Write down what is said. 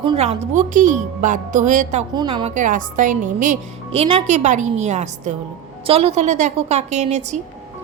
এখন রাঁধবো কি? বাধ্য হয়ে তখন আমাকে রাস্তায় নেমে এনাকে বাড়ি নিয়ে আসতে হলো। চলো তাহলে দেখো কাকে এনেছি।